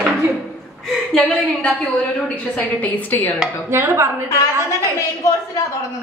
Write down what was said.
ഞങ്ങൾ ഇനി ഉണ്ടാക്കി ഓരോരോ ഡിഷസ് ആയിട്ട് ടേസ്റ്റ് ചെയ്യാണ് കേട്ടോ. ഞങ്ങൾ പറഞ്ഞിട്ട് മെയിൻ കോഴ്സിലാ തുടങ്ങുന്നത്.